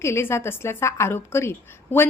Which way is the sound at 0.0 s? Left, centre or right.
Left.